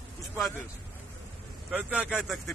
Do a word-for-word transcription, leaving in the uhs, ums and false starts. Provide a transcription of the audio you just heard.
Τους πάντες. Δηλαδή τι να κάνει τα.